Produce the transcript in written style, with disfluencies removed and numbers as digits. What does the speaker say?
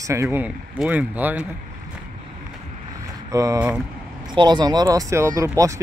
Yo'lning bo'yida yana. Xohlasanglar Rossiyada turib boshqa.